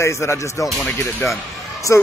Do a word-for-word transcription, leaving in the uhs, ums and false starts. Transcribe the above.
Days that I just don't want to get it done. So.